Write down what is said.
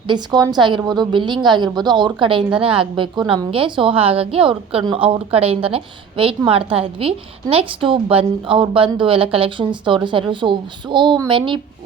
Discounts ಆಗಿರ್ಬೋದು, billing ಆಗಿರ್ಬೋದು, ಅವ್ರ ಕಡೆಯಿಂದನೇ ಆಗಬೇಕು ನಮಗೆ. ಸೊ ಹಾಗಾಗಿ ಅವ್ರ ಕಡೆಯಿಂದನೇ ವೆಯ್ಟ್ ಮಾಡ್ತಾಯಿದ್ವಿ. ನೆಕ್ಸ್ಟು ಅವ್ರು ಬಂದು ಎಲ್ಲ ಕಲೆಕ್ಷನ್ಸ್ ತೋರಿಸ್ತಾಯಿದ್ರು. So many.